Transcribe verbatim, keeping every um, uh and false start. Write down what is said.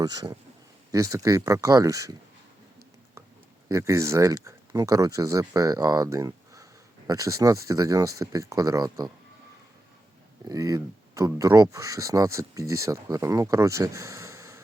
Короче, есть такий прокалющий, якийсь зельк. Ну, короче, З П А один. От шестнадцати до девяноста пяти квадратов. И тут дробь шестнадцать пятьдесят квадратов. Ну, короче,